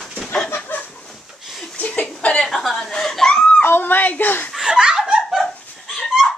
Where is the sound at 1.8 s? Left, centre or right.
Left.